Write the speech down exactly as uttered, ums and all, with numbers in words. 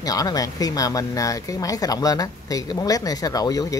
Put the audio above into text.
Nhỏ đó bạn, khi mà mình cái máy khởi động lên á thì cái bóng led này sẽ rọi vô cái chữ.